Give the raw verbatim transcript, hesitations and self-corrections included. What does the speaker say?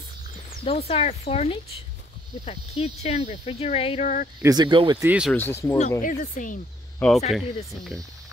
Those are furnished with a kitchen, refrigerator. Is it go with these or is this more of a... No, it's the same. Oh, okay. Exactly the same. Okay.